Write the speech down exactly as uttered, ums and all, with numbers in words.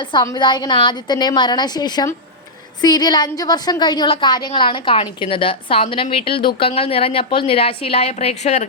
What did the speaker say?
സംവിധായകൻ ആദിത്യന്റെ മരണശേഷം സീരിയൽ അഞ്ചു വർഷം കഴിഞ്ഞുള്ള കാര്യങ്ങളാണ് കാണിക്കുന്നത്. സാന്ത്വനം വീട്ടിൽ ദുഃഖങ്ങൾ നിറഞ്ഞപ്പോൾ നിരാശയിലായ പ്രേക്ഷകർ.